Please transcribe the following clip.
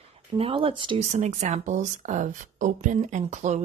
Now let's do some examples of open and closed.